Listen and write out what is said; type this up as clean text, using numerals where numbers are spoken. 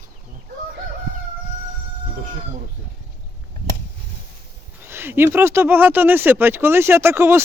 І дощик моросить. Їм просто багато не сипать. Колись я такого.